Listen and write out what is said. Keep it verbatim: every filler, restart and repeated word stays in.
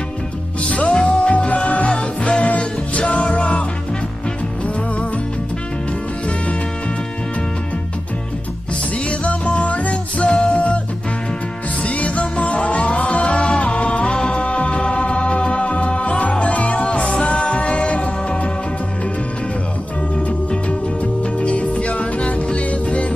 Soul adventurer. Mm, yeah. See the morning sun, see the morning sun on the hillside. If you're not living.